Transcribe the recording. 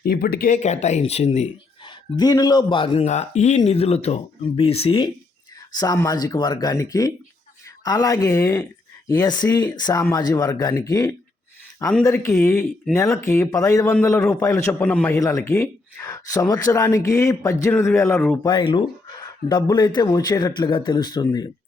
ఇప్పటికే కేటాయించింది. దీనిలో భాగంగా ఈ నిధులతో బీసీ సామాజిక వర్గానికి, అలాగే ఎస్సీ సామాజిక వర్గానికి అందరికీ నెలకి 1500 రూపాయల చొప్పున మహిళలకి సంవత్సరానికి 18,000 రూపాయలు డబ్బులైతే వచ్చేటట్లుగా తెలుస్తుంది.